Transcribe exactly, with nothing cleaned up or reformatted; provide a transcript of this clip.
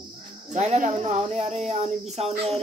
साइला अब नुहाउने अरे अनि बिसाउने अरे।